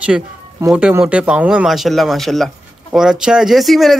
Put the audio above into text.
अच्छे मोटे मोटे पाँव हैं माशाल्लाह माशाल्लाह। और अच्छा है, जैसी मैंने।